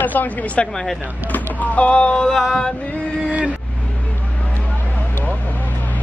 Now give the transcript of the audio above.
That song's gonna be stuck in my head now. All I need.